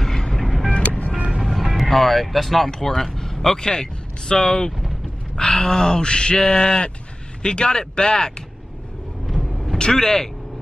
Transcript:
All right, that's not important. Okay, so, oh shit. He got it back today.